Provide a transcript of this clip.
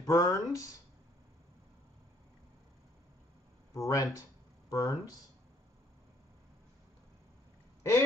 Burns. Brent Burns.